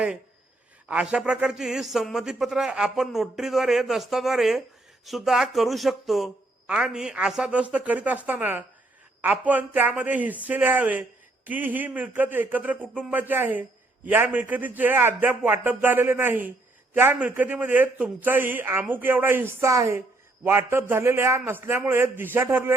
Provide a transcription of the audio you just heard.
आहे. अशा प्रकारची संमतीपत्र आपण नोटरीद्वारे, दस्ताद्वारे सुद्धा करू शकतो. आणि असा दस्त करीत असताना आपण त्यामध्ये हिस्से लिहावे की ही मिळकत एकत्र कुटुंबाची आहे, या मिळकतीचे अद्याप वाटप झालेले नाही, त्या मिळकतीमध्ये तुमचाही अमुक एवढा हिस्सा आहे, वाटप झालेल्या नसल्यामुळे दिशा ठरले.